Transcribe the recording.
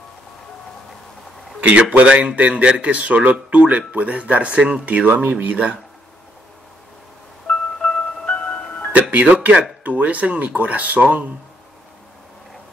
Que yo pueda entender que solo tú le puedes dar sentido a mi vida. Te pido que actúes en mi corazón.